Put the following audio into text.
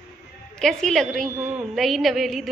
कैसी लग रही हूँ, नई नवेली।